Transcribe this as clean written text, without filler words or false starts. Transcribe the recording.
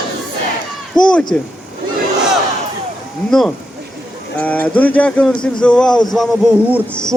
Путін! Ну. Дуже дякуємо всім за увагу. З вами був гурт.